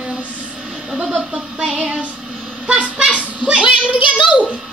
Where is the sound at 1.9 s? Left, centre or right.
Right.